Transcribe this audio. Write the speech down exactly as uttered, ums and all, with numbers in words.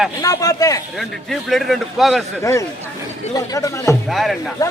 என்ன பார்த்தேன்? ரெண்டு டியூப் லைட், ரெண்டு போகஸ். இதுவா கேட்டேன் நானு. வேற என்ன?